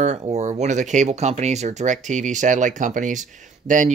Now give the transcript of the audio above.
or one of the cable companies or DirecTV satellite companies, then